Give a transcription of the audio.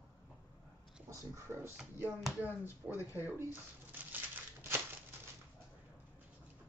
Lawson Crouse, Young Guns for the Coyotes.